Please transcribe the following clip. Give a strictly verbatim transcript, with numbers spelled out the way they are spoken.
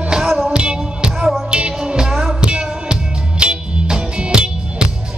I don't know how I cannot fly.